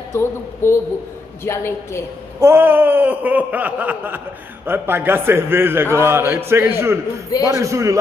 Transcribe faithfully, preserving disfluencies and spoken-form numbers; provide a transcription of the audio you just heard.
Todo o povo de Alenquer. Oh! Vai pagar cerveja agora. A gente chega em julho. Um beijo. Bora em julho.